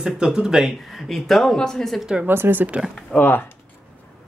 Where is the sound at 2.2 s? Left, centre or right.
Right.